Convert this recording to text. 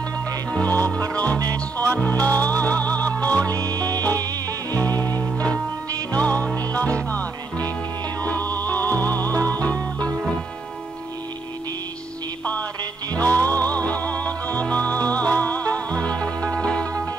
E t'ho promesso a Napoli di non lasciarti più. Ti dissi partirò domani.